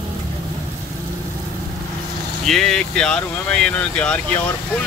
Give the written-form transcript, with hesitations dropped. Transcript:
ये एक तैयार हुए हैं, ये इन्होंने तैयार किया और फुल।